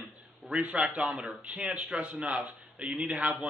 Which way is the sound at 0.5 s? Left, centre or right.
Right.